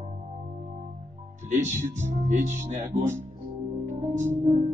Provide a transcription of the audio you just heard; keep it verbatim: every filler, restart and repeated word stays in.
Плещет вечный огонь.